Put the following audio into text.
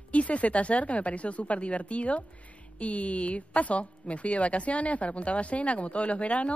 Hice ese taller que me pareció súper divertido y pasó. Me fui de vacaciones para Punta Ballena, como todos los veranos.